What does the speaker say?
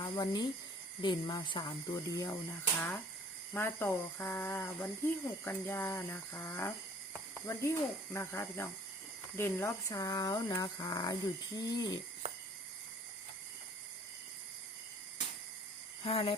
วันนี้เด่นมา3ตัวเดียวนะคะ มาต่อค่ะ วันที่6กันยานะคะ วันที่6นะคะพี่น้อง เด่นรอบเช้านะคะอยู่ที่5และ